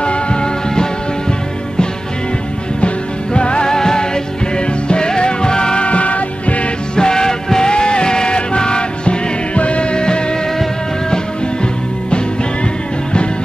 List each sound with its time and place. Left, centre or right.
0.0 s music: left
3.3 s music: left
3.6 s music: centre
5.9 s music: left
7.0 s music: left
7.7 s music: left